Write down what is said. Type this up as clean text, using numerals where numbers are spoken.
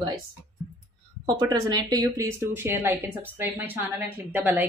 Guys. Hope it resonate to you. Please do share, like and subscribe my channel and click the bell icon.